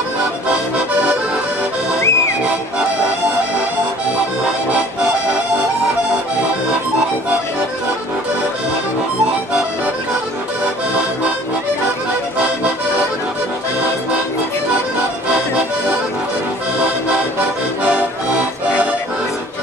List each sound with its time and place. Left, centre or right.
2.0 s music: left
17.8 s accordion: centre